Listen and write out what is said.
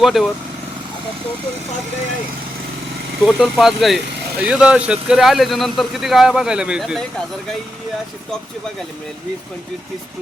गोट्यावर? आता टोटल पाच गाई आहे. टोटल पाच गाई. इथं शेतकरी आल्याच्या नंतर किती गाया बघायला मिळतील? त्यांना 1000 गाई अशी टॉपची बघायला मिळेल, 20, 25, 30.